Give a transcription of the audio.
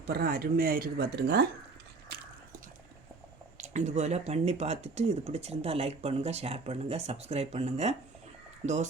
அப்புறம் அருமையாக இருக்குது பார்த்துருங்க. இதுபோல் பண்ணி பார்த்துட்டு இது பிடிச்சிருந்தா லைக் பண்ணுங்கள், ஷேர் பண்ணுங்கள், சப்ஸ்கிரைப் பண்ணுங்கள். தோசை.